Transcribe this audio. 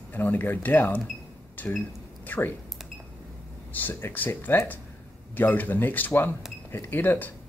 And I'm going to go down to 3. So accept that, go to the next one, hit edit,